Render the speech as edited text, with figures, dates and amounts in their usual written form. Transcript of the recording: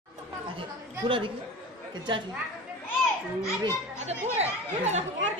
ଆରେ, ପୁରା ଦେଖି, କେନ୍ତା ଅଛି? ପୁରେ।